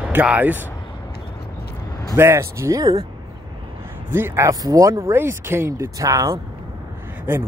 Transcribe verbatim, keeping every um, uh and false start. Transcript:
Guys, last year, the F one race came to town, and